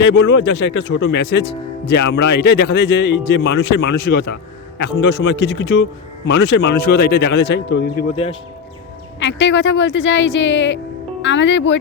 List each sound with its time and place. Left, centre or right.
0.0 s speech: left
8.1 s speech: centre
9.2 s speech: left